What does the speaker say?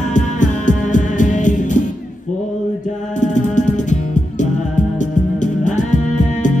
For the dark.